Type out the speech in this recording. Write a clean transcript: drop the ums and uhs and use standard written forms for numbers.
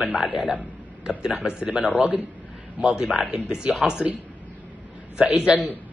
مع الاعلام. كابتن أحمد سليمان الراجل ماضي مع الMBC حصري، فإذا.